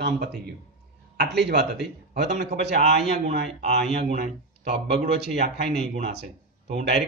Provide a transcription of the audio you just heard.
કામ પતી ગયું. આટલી જ વાત હતી. હવે તમને ખબર છે, આ અહીંયા ગુણાય, આ અહીંયા ગુણાય, તો આ બગડો છે એ આખાઈ નહીં ગુણાશે. તો હું ડાયરેક્ટ.